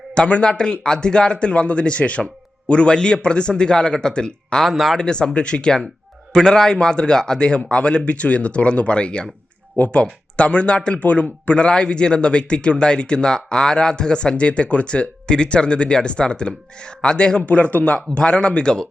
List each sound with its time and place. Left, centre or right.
0.1 s speech: centre
4.6 s speech: centre
4.9 s speech: centre